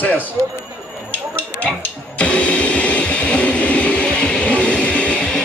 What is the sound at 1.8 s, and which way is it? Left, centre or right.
Blender, left.